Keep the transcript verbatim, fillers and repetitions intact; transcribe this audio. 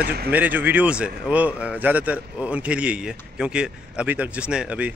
जो मेरे जो वीडियोज़ है वो ज़्यादातर उनके लिए ही है, क्योंकि अभी तक जिसने अभी।